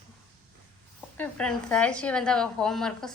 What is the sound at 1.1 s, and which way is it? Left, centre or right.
A woman's voice, centre.